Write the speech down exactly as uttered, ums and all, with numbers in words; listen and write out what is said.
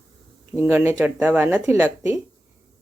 રીંગણને ચડતા વાર નથી લાગતી.